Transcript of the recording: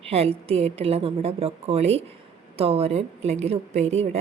Healthy ആയിട്ടുള്ള നമ്മുടെ broccoli തോരൻ അല്ലെങ്കിൽ ഉപ്പേരി ഇവിടെ.